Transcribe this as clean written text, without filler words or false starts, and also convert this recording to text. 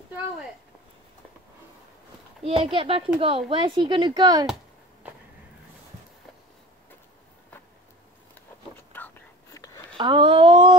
Throw it. Yeah, get back and go. Where's he gonna go? Oh.